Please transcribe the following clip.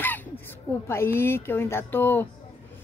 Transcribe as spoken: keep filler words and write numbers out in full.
Desculpa aí que eu ainda tô.